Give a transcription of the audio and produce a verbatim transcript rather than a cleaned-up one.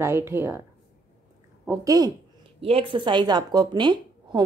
Right here. Okay, ये exercise आपको अपने होम।